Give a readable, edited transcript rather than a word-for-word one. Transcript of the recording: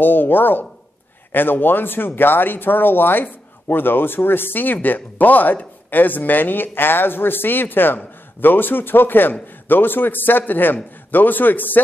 Whole world. And the ones who got eternal life were those who received it. But as many as received him, those who took him, those who accepted him, those who accepted